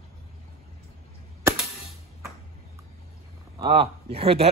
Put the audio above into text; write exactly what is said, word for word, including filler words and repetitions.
Ah, you heard that?